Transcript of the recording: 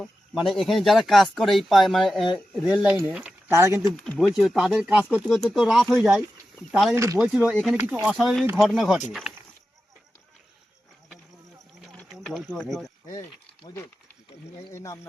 মানে এখানে যারা কাজ করে এই মানে রেল লাইনে, তারা কিন্তু বলছিল তাদের কাজ করতে করতে তো রাত হয়ে যায়, তারা কিন্তু বলছিল এখানে কিছু অস্বাভাবিক ঘটনা ঘটে। চল, চল, চল। এই, মইদুল, এই নাম।